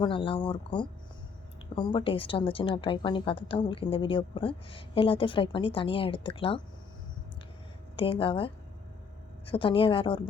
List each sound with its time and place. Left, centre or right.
0.0 s a woman's voice: centre
7.9 s a woman's voice: centre